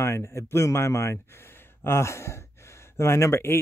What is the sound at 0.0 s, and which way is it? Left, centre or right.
Speech, left.